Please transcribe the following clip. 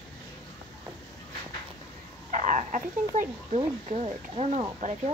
Yeah, everything's like really good. I don't know, but I feel